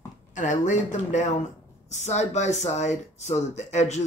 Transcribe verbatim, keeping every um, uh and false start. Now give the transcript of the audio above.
And I laid them down side by side so that the edges